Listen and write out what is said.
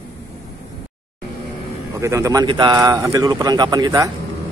Oke teman-teman, kita ambil dulu perlengkapan kita.